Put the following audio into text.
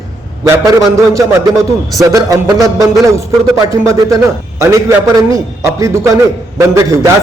व्यापारी बांधवांच्या माध्यमातून सदर अंबरनाथ बंदला उत्स्फूर्त पाठिंबा देताना अनेक व्यापाऱ्यांनी आपली दुकाने बंद ठेवली.